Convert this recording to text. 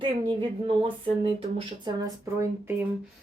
Інтимні відносини, тому що це в нас про інтим.